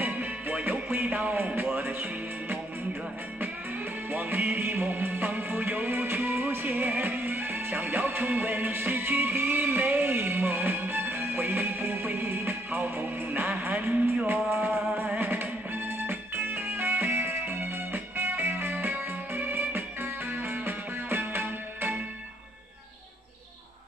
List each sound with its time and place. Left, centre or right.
0.0 s music: right
4.1 s music: right
15.1 s music: right